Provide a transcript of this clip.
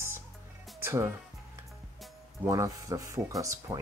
To one of the focus points.